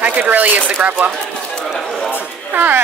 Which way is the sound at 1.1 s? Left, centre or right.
Centre.